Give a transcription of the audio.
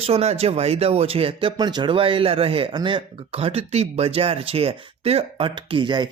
દેશોના જે વાયદાઓ છે તે પણ જળવાયેલા રહે અને ઘટતી બજાર છે તે અટકી જાય.